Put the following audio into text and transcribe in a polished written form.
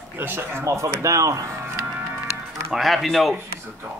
Let's shut this motherfucker down. On a happy note.